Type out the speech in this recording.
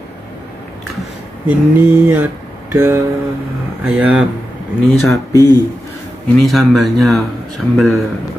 Ini ada ayam, ini sapi, ini sambalnya, sambal.